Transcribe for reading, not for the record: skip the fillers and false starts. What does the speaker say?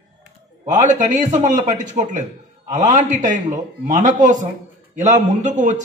వాళ్ళు కనీసం మనల్ని పట్టించుకోవట్లేదు. అలాంటి టైంలో మన కోసం ఇలా ముందుకు వచ్చి.